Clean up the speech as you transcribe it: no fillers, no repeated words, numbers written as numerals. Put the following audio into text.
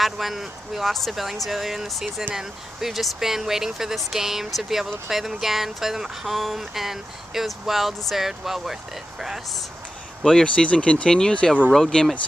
When we lost to Billings earlier in the season, and we've just been waiting for this game to be able to play them again, play them at home, and it was well deserved, well worth it for us. Well, your season continues. You have a road game at